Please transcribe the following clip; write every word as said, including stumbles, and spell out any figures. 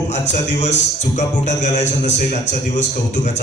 आजचा दिवस चुका पोटात घालायचा नसेल, आजचा दिवस कौतुकाचा.